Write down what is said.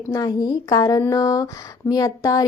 नाही, कारण मी आत्ता.